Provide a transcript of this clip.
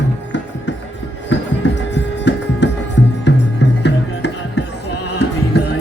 Jagannath Swami.